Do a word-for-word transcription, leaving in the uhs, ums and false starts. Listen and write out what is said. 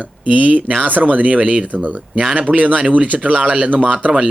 ഈ നാസർ മദനിയെ വിലയിരുത്തുന്നത്. ഞാനപ്പുള്ളിയൊന്നും അനുകൂലിച്ചിട്ടുള്ള ആളല്ലെന്ന് മാത്രമല്ല.